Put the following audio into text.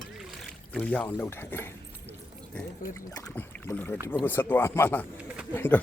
သူရအောင်လုပ်တယ်ဘယ်လိုလဲဒီဘက်ကိုဆက်သွားမှာလား။